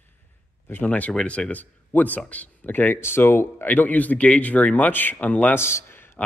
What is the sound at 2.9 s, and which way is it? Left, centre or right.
Speech, left.